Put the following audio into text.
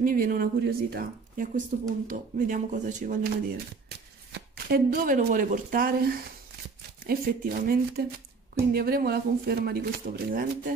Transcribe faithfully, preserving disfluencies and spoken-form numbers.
Mi viene una curiosità e a questo punto vediamo cosa ci vogliono dire. E dove lo vuole portare? Effettivamente? Quindi avremo la conferma di questo presente.